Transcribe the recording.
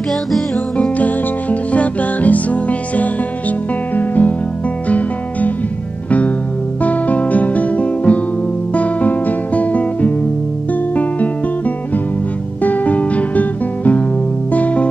Garder en otage, de faire parler son visage.